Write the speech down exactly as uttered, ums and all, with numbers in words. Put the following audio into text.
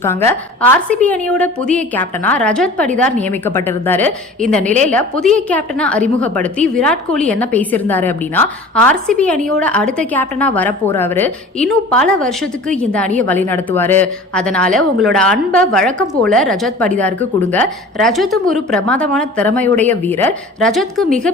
இருக்காங்க. ஆர்சிபி அணியோட புதிய கேப்டனா ரஜத் படிதார் நியமிக்கப்பட்டிருந்தாரு. இந்த நிலையில புதிய கேப்டனா அறிமுகப்படுத்தி விராட் கோலி என்ன பேசியிருந்தாரு அப்படின்னா, ஆர்சிபி அணியோட அடுத்த கேப்டனா வரப்போறவரு இன்னும் பல வருஷத்துக்கு இந்த அணியை வழி நடத்துவாரு. அதனால உங்களோட அன்பை வழக்கம் போல ரஜத் படிதாருக்கு கொடுங்க. ரஜத்தும் ஒரு பிரமாதமான திறமையுடைய வீரர். ரஜத்க்கு மிக